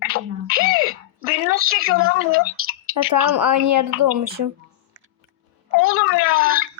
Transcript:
Beni nasıl çekiyor lan bu? Ha tamam, aynı yerde doğmuşum. Oğlum ya.